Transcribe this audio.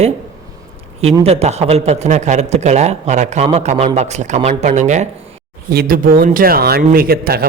இந்த தகவல் பற்றின கருத்துக்களை மறக்காமல் கமெண்ட் பாக்ஸில் கமெண்ட் பண்ணுங்கள். இது போன்ற ஆன்மீக தகவல்.